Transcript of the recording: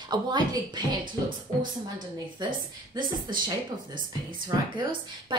A wide leg pant looks awesome underneath this. This is the shape of this piece, right, girls? But